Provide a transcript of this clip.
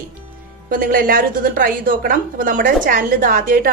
അപ്പോൾ നിങ്ങൾ എല്ലാവരും ഇതൊന്ന് ട്രൈ ചെയ്ത് നോക്കണം. അപ്പോൾ നമ്മുടെ ചാനൽ ഇത് ആദ്യമായിട്ടാണ്.